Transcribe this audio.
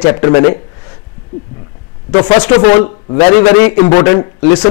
Chapter मैंने। तो first of all very very important, listen.